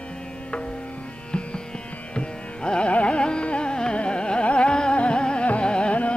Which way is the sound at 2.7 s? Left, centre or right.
Left.